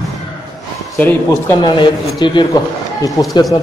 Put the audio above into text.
ಸರಿ, ಈ ಪುಸ್ತಕ ನಾನು ಈ ಚೀಟಿ ಹಿಡ್ಕೊ, ಈ ಪುಸ್ತಕ.